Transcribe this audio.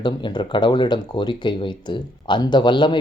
என்று கடவுளிடம் கோரிக்கை வைத்து அந்த வல்லமை.